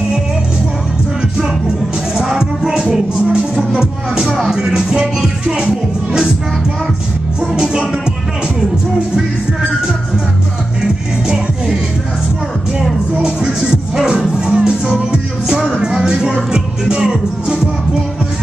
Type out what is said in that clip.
Welcome to the jungle. Time to rumble. From the blind side. And I'm crumble and crumble. It's not box. Crumbles under my knuckles. Two-piece niggas, that's not rock. And these buckles. That's work. Word. So bitches was hurt. It's totally absurd how they work up the nerve. To pop off like.